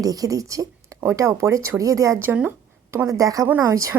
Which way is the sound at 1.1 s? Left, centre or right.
Right.